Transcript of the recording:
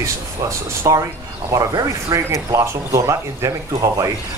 A story about a very fragrant blossom, though not endemic to Hawaii.